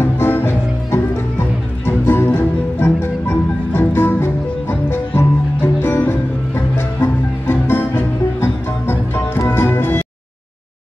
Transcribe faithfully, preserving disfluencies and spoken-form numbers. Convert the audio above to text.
(no speech)